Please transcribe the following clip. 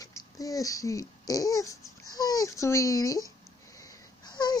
There she is. Hi, sweetie. Hi,